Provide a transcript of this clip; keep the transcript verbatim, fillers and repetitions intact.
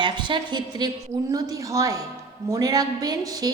ব্যবসার ক্ষেত্রে উন্নতি হয়। মনে রাখবেন, সেই।